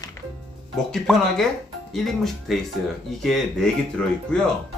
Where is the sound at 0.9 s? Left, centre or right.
Centre.